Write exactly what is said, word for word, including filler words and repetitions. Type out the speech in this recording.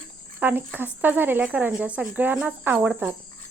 आणि खस्ता झालेल्या करंज्या सगळ्यांनाच आवडतात.